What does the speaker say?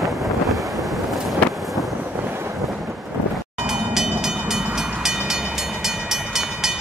(no speech)